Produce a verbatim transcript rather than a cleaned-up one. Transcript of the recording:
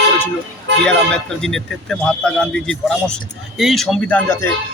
করেছিল বি আর আম্বেদকরজির নেতৃত্বে, মহাত্মা গান্ধীজির পরামর্শে। এই সংবিধান যাতে।